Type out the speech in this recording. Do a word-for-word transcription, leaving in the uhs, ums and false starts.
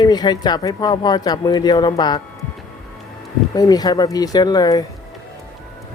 ไม่มีใครจับให้พ่อพ่อจับมือเดียวลำบาก ไม่มีใครมา present เลย